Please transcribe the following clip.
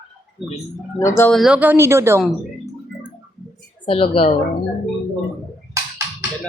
Lugaw, lugaw ni Dodong. Sa lugaw.